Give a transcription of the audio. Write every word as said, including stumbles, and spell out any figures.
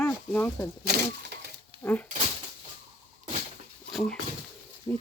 น้องเสร็จ อ่ะ โอ้ย มี